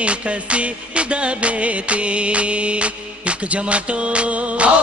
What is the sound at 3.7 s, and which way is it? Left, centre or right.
Music, right.